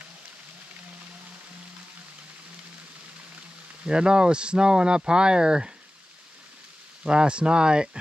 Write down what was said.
Yeah, I know it was snowing up higher last night.